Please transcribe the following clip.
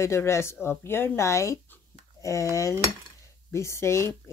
The rest of your night and be safe.